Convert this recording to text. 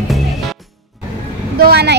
2 आना।